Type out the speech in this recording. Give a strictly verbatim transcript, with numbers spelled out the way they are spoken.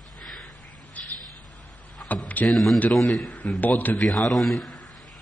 अब जैन मंदिरों में, बौद्ध विहारों में।